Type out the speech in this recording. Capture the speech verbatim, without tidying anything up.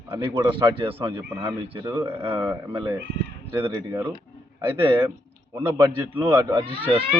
అన్నీ కూడా స్టార్ట్ చేస్తామని చెప్పని హామీ ఇచ్చారు ఆ, ఎమ్మెల్యే శ్రీధర్ రెడ్డి గారు. అయితే ఉన్న బడ్జెట్ను అడ్- అడ్జస్ట్ చేస్తూ.